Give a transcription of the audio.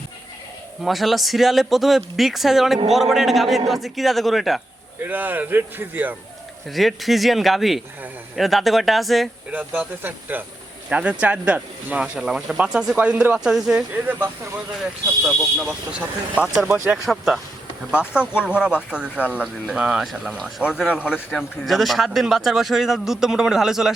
মাশাআল্লাহ, সিরিয়ালে প্রথমে বিগ সাইজের অনেক বড় বড় একটা গাভী দেখতে পাচ্ছি। কি জাতে গরু এটা? এটা red Friesian. Red Friesian গাভী। হ্যাঁ। এটা দাঁতে কয়টা আছে? এটা দাঁতে চারটা। দাঁতে চার দাঁত। মাশাআল্লাহ মাশাআল্লাহ। বাচ্চা আছে কয়দিন ধরে বাচ্চা দিছে? এই যে বাচ্চার বয়স এক সপ্তাহ, বকনা বাচ্চার সাথে। বাচ্চার বয়স এক সপ্তাহ। বাচ্চাও কোল ভরা বাচ্চা দিছে আল্লাহ দিলে। মাশাআল্লাহ মাশাআল্লাহ। Original Holstein Friesian. যেহেতু 7 দিন বাচ্চার বয়স হয়েছে, তাহলে দুধ তো মোটামুটি ভালো চলে।